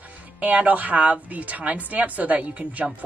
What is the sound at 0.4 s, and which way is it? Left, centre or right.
Speech, right.